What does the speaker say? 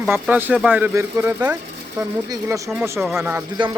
ভাবটা সে বাইরে বের করে দেয়, তখন মুরগিগুলোর সমস্যা হয় না। আর যদি আমরা